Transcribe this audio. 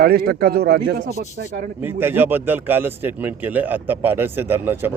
40% जो राज्य कसं बघताय, कारण मी त्याच्याबद्दल कालच स्टेटमेंट केलंय. आता पाडळसे धरणाच्या.